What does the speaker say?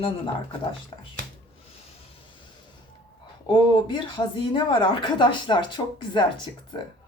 İnanın arkadaşlar. O bir hazine var arkadaşlar. Çok güzel çıktı.